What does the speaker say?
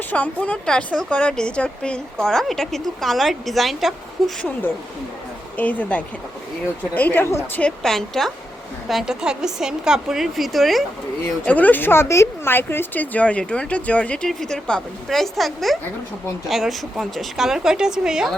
সম্পূর্ণ টার্সেল করা, digital print করা। এটা কিন্তু কালার ডিজাইনটা খুব সুন্দর। এই যে দেখেন, এইটা হচ্ছে প্যান্টটা। প্যান্টটা থাকবে সেম কাপড়ের ভিতরে। এগুলো সবই micro stitch georgette, ওটা জর্জেটের ভিতরে পাবেন। প্রাইস থাকবে 1150। 1150। কালার কয়টা আছে ভাইয়া?